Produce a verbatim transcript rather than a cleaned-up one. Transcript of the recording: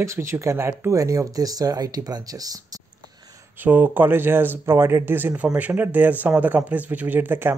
Which you can add to any of these uh, I T branches. So college has provided this information that there are some of the companies which visit the campus.